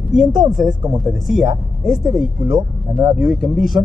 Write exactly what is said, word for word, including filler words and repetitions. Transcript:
Y entonces, como te decía, este vehículo, la nueva Buick Envision,